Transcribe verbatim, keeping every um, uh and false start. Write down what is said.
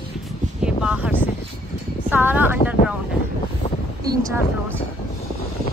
ये बाहर से सारा अंडरग्राउंड है, तीन चार फ्लोर्स।